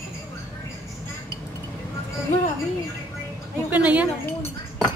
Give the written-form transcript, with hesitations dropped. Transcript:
Marami. Okay na yan.